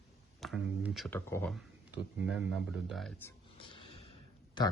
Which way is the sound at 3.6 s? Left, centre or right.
Centre.